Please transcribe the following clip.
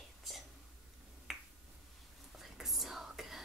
Looks so good.